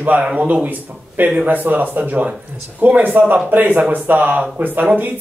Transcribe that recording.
Al mondo Wisp per il resto della stagione. Esatto. Come è stata presa questa notizia?